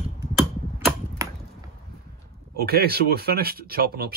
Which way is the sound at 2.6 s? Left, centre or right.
Right.